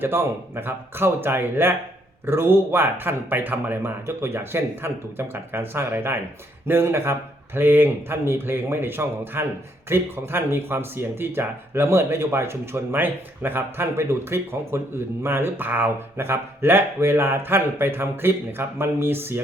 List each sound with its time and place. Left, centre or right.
0.0 s speech: right